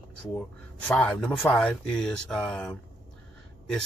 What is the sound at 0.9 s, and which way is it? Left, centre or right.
A man's voice, centre.